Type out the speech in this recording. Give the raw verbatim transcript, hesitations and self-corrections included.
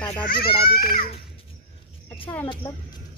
तादाद भी बढ़ा दी गई है। अच्छा है मतलब।